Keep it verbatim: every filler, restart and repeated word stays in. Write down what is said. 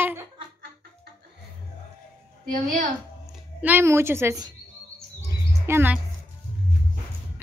Dios mío. No hay mucho, Ceci. Ya no hay.